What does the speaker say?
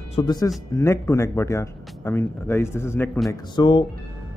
So this is neck to neck, but yeah, I mean guys, this is neck to neck. So